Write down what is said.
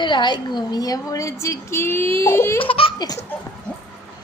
রায় ঘুমিয়ে পড়েছে কি?